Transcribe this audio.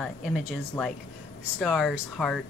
Images like stars, hearts.